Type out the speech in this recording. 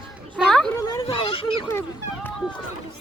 Ha? Buraları da ayaklarını koyabilir.